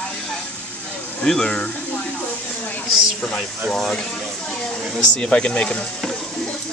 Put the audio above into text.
Hey there. This is for my vlog. Let's see if I can make him.